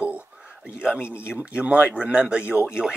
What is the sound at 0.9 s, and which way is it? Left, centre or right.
Speech, left.